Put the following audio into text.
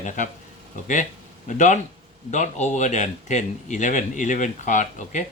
นะครับ โอเค Don't over than 10 11 11 card. Okay.